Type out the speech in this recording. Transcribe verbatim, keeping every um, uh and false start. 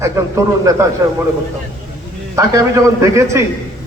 একজন তরুণ নেতা হিসেবে মনে করতাম। তাকে আমি যখন দেখেছি।